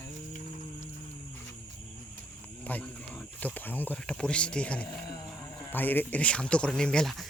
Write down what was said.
ভাই তো ভয়ঙ্কর একটা পরিস্থিতি এখানে। ভাই এর শান্ত করেন, এই মেলা।